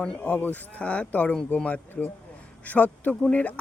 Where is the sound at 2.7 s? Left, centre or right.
Left.